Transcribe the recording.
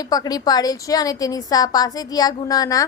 પકડી પાડેલ છે અને તેની પાસેથી આ ગુનાના.